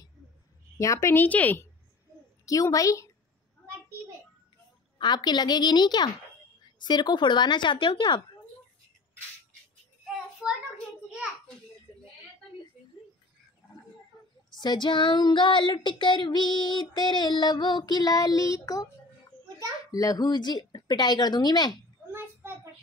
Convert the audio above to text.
यहाँ पे नीचे क्यों भाई? आपके लगेगी नहीं क्या? सिर को फुड़वाना चाहते हो क्या आप? फोटो खींच रही है। सजाऊंगा लुट कर भी तेरे लबों की लाली को, लहू जी पिटाई कर दूंगी मैं।